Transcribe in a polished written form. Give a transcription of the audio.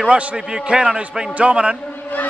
Rushley Buchanan, who's been dominant.